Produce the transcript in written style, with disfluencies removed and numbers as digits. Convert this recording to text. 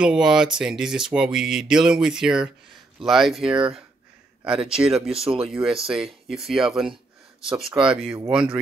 Kilowatts, and this is what we're dealing with here, live here at the JW Solar USA. If you haven't subscribed, you're wondering.